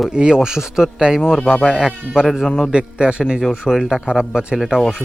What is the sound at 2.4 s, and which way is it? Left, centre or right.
Speech, centre.